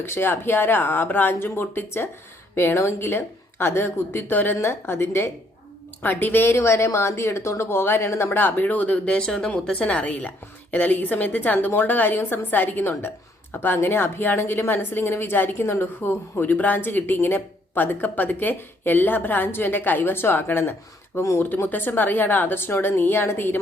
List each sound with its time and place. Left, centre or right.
0.0 s a woman's voice: left